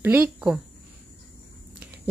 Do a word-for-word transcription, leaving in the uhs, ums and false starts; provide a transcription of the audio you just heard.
Explico.